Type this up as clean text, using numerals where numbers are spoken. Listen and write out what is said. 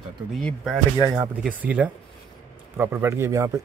तो ये बैठ गया, यहाँ पे देखिए सील है, प्रॉपर बैठ गई। अब यहाँ पे।